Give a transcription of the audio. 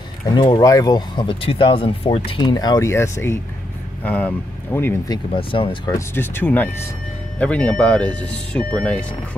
A new arrival of a 2014 Audi S8. I wouldn't even think about selling this car. It's just too nice. Everything about it is just super nice and clean.